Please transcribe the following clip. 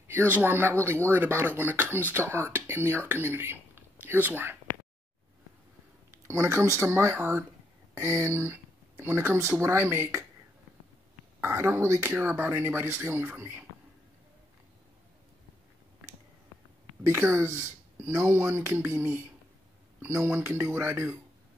Here's why I'm not really worried about it when it comes to art in the art community. Here's why. When it comes to my art and when it comes to what I make, I don't really care about anybody stealing from me. Because no one can be me. No one can do what I do.